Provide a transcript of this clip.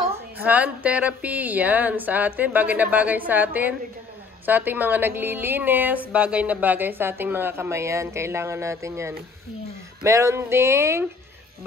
Hand therapy, yan. Sa atin, bagay na bagay sa atin. Sa ating mga naglilinis, bagay na bagay sa ating mga kamayan. Kailangan natin yan. Meron ding